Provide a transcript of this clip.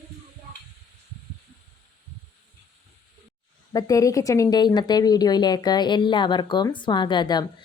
ബത്തേരി കിച്ചണിന്റെ ഇന്നത്തെ വീഡിയോയിലേക്ക് എല്ലാവർക്കും സ്വാഗതം.